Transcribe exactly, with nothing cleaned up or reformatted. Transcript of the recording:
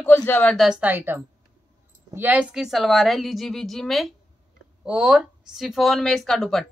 बिल्कुल जबरदस्त आइटम। यह इसकी सलवार है लीजी बीजी में और शिफॉन में इसका दुपट्टा।